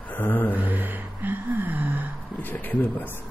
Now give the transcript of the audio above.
Ah. Ich erkenne was.